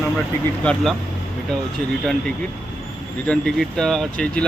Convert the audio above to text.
আমরা টিকিট কাটলাম, এটা হচ্ছে return ticket. Return টিকিটটা চেয়েছিলাম।